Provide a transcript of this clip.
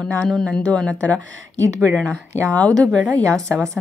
ನಾನು ನಂದು ಅನ್ನೋ ಥರ ಇದ್ಬಿಡೋಣ. ಯಾವುದು ಬೇಡ, ಯಾವ ಸವಾಸ.